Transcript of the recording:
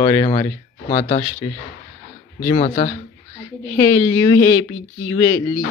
और ये हमारी माता श्री जी, माता। Hello, happy Diwali.